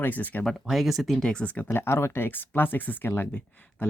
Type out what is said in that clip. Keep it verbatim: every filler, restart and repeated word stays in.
X square, but হয়ে গেছে তিনটে এক্স স্কোয়ার, তাহলে আরও একটা x plus x square লাগবে। তাহলে।